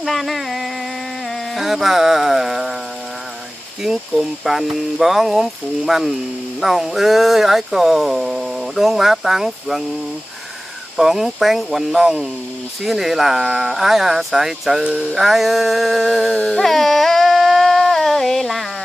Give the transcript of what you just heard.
ꞌVa ꞌna. Hả ꞌva ꞌkính cốm păn bó ngốm phung mẳn ꞌnọng ơi, ái ꞌcọ ꞌlống ꞌmá ꞌtáng phường póng ꞌpéng uôn ꞌnọng ꞌsịn ꞌnị lả ái a sai chaư ái ơi. Ơi lả